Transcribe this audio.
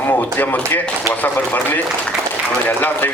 ನಮ್ಮ ಉದ್ಯಮಕ್ಕೆ ಹೊಸಬರು ಬರಲಿ. ಆಮೇಲೆ ಎಲ್ಲ.